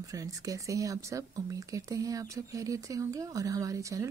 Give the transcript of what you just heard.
Friends, कैसे हैं आप सब? उम्मीद करते हैं आप सब खैरियत से होंगे और हमारे चैनल।